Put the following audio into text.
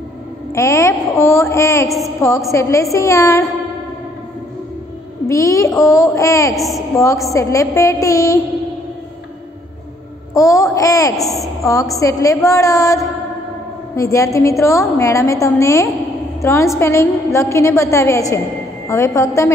FOX, fox એટલે શિયાળ. BOX, box એટલે પેટી. OX, ox એટલે બળદ. વિદ્યાર્થી મિત્રો, મેડમે તમને ત્રણ સ્પેલિંગ લખીને બતાવ્યા છે. હવે ફક્ત.